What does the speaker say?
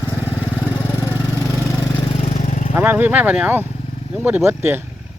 มา มาพี่ มาบัดนี้ เอา ยังบ่ได้เบิดเตะ